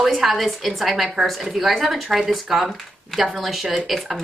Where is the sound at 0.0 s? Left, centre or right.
Centre.